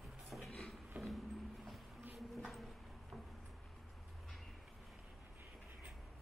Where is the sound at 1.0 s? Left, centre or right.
Right.